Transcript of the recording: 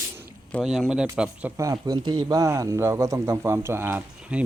เพราะยังไม่ได้ปรับสภาพพื้นที่บ้าน เราก็ต้องทำความสะอาดให้